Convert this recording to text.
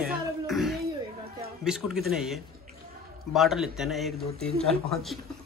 Biscuit कितने हैं ये? बांट लेते हैं ना, 1 2 3 4 5।